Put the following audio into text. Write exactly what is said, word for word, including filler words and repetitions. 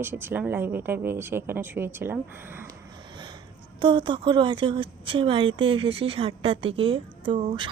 এসেছিলাম, লাইব্রেরি টাইব্রেরি এসে এখানে শুয়েছিলাম। তো তখন বাজে হচ্ছে, বাড়িতে এসেছি সাতটার দিকে। তো।